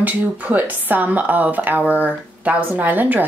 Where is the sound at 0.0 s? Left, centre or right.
Right.